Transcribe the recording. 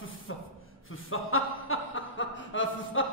F, F, F, F.